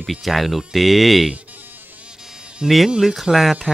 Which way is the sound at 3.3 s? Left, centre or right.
Centre.